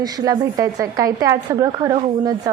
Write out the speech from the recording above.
ऋषीला भेटायचं आहे. काय ते आज सगळं खरं होऊनच जाऊ.